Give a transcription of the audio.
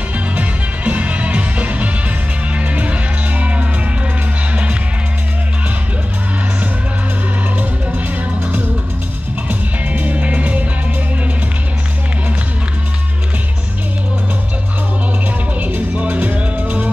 Look at you, look at you. Your eyes so wide and don't have a clue. Living day by day and you can't stand to. Scale what the corner got waiting for you.